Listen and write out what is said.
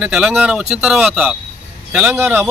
తెలంగాణ వచ్చిన తర్వాత తెలంగాణ.